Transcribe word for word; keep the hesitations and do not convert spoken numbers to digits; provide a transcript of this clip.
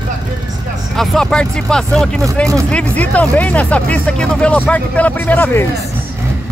A sua participação aqui nos treinos livres e também nessa pista aqui do Velopark pela primeira vez.